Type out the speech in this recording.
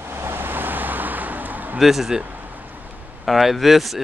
This is it. Alright, this